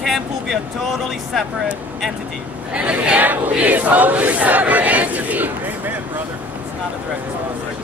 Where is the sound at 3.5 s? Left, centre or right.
Right.